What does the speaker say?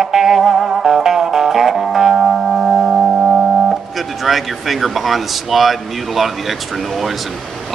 Good to drag your finger behind the slide and mute a lot of the extra noise and